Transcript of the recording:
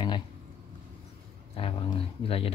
Ơi. Đa phần như là.